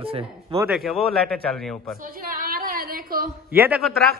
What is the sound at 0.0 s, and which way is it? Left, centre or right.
Speech, right.